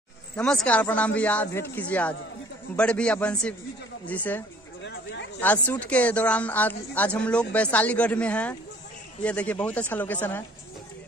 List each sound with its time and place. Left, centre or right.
0.7 s speech: centre
4.8 s a sound: left
5.4 s speech: centre